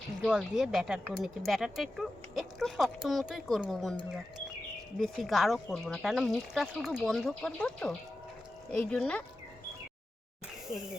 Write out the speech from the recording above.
জল দিয়ে ব্যাটার করে নিচ্ছি। ব্যাটারটা একটু একটু শক্ত মতোই করব বন্ধুরা, বেশি গাঢ় করবো না, কেন মুখটা শুধু বন্ধ করব তো, এই জন্য।